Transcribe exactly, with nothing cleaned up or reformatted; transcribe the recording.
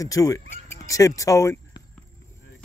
To it. Tiptoeing.